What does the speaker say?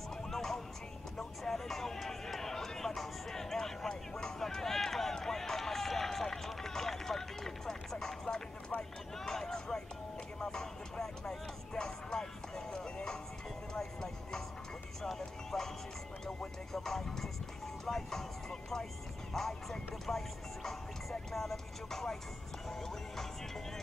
School, no OG, no chatter, no me. What if I just say act right? What if I pack crack white like my sack tight? Join the gat fight, the click clack tight, slide in the right with the black stripe. And get my friends the back knife, 'cause that's life, nigga. It ain't easy living life like this. When you tryna be righteous, but know a nigga might just leave you lifeless for prices. High-tech devices, to meet the tech now to meet your crisis. Yo, it ain't easy living.